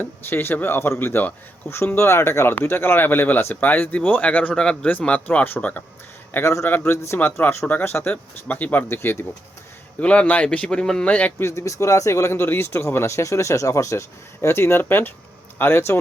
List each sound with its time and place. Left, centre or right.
0.0 s speech: left
6.3 s speech: left
8.9 s speech: left
10.0 s a man's voice: centre
11.1 s speech: left
11.4 s speech: left
14.4 s speech: left